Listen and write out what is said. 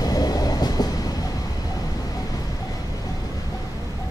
(no speech)